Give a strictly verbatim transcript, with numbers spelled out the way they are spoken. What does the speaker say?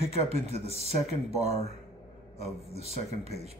Pick up into the second bar of the second page.